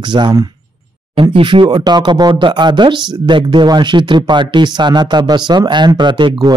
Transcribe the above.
Exam. And if you talk about the others, like Devanshi Tripathi, Sana Tabassum and Prateek Goel.